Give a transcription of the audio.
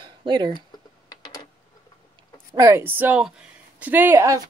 Later. Alright, so today I've